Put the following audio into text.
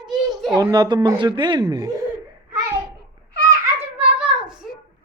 Onun adı Mıncır değil mi? Hayır. Hayır, adı baba olsun.